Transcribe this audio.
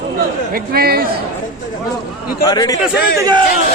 Vignesh. Ready.